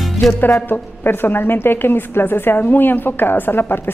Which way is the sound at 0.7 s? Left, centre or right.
Left.